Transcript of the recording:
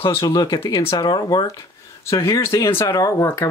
Closer look at the inside artwork. So here's the inside artwork. I